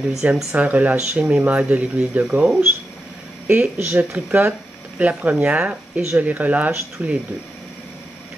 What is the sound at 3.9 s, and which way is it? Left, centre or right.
Speech, right.